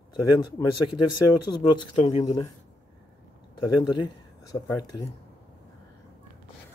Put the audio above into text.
Tá vendo? Mas isso aqui deve ser outros brotos que estão vindo, né? Tá vendo ali? Essa parte ali.